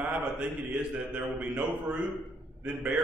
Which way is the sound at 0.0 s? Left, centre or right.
Centre.